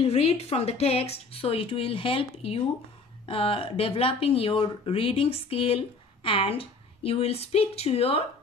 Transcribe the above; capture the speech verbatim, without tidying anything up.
Read from the text, so it will help you uh, developing your reading skill, and you will speak to your.